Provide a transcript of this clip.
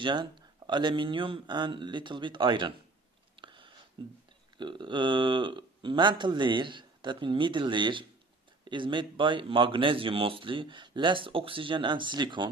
Aluminium and little bit iron. Mantle layer, that means middle layer, is made by magnesium mostly, less oxygen and silicon.